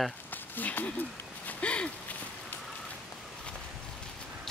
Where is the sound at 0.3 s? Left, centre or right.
Left.